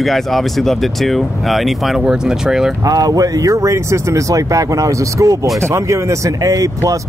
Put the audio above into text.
You guys obviously loved it too. Any final words on the trailer? Your rating system is like back when I was a schoolboy, so I'm giving this an A++.